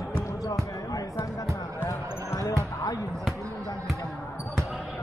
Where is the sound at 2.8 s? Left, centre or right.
Left.